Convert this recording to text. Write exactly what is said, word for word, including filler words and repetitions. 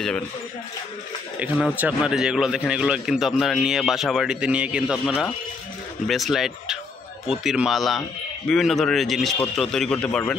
যাবেন। এখানে হচ্ছে আপনারা যেগুলো দেখেন, এগুলো কিন্তু আপনারা নিয়ে বাসা বাড়িতে নিয়ে কিন্তু আপনারা ব্রেসলাইট, পুঁতির মালা, বিভিন্ন ধরনের জিনিসপত্র তৈরি করতে পারবেন।